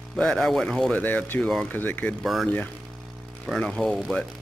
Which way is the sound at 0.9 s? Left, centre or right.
Left.